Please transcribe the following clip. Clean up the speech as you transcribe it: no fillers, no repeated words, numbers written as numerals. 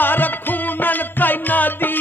खूनन कै नदी।